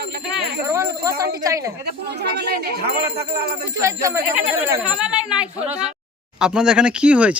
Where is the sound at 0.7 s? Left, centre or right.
Centre.